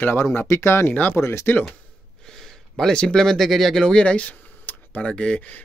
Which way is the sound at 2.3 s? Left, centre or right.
Centre.